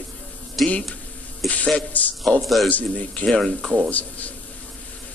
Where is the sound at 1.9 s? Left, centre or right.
Left.